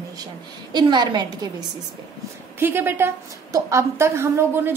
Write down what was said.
Environment के basis पे। ठीक है बेटा, तो अब तक हम लोगों ने।